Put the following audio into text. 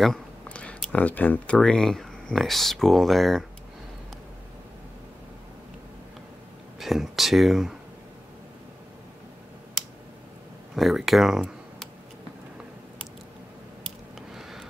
Go. That was pin 3. Nice spool there. Pin 2. There we go.